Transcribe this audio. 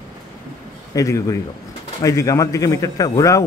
এইদিকে ঘুরিয়ে দাও, এইদিকে আমার দিকে মিটারটা ঘোরাও।